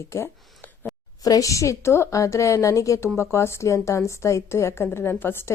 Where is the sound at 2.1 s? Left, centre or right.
Left.